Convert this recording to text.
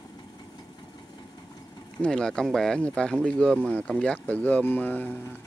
Cái này là công bẻ, người ta không đi gom mà công giác tự gom.